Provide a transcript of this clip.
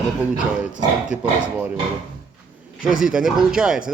Не виходить, станки порозварювали. Що, Зіта, не виходить?